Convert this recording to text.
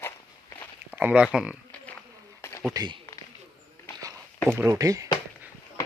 আমরা এখন উঠি, উপরে উঠি।